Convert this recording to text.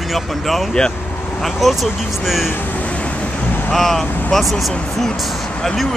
Up and down. Yeah. And also gives the persons on foot a leeway.